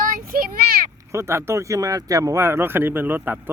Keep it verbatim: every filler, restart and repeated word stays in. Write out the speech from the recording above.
ต้นคริสต์มาส รถตัดต้นคริสต์มาสแกบอกว่ารถคันนี้เป็นรถตัดต้น